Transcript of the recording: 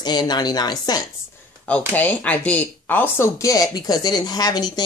$99. Okay, I did also get, because they didn't have anything.